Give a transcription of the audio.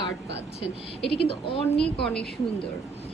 Card পাচ্ছেন। এটি কিন্তু অনেক অনেক সুন্দর।